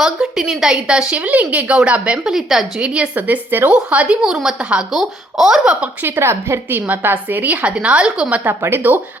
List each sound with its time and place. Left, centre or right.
0.0 s speech: centre
2.8 s a woman's voice: centre
5.8 s a woman's voice: right
6.7 s a woman's voice: right
8.4 s a woman's voice: right